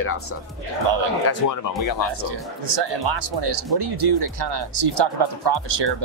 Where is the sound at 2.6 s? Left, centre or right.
Right.